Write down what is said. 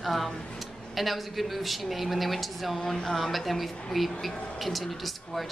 And that was a good move she made when they went to zone, but then we continued to score.